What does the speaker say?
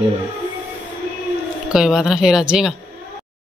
कोई बात ना, फिर आ जाएगा।